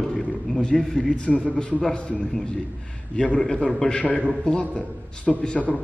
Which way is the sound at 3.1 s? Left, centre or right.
Centre.